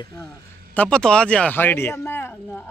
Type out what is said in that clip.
हाँ। तप तो आज या हाइडी है। मैं।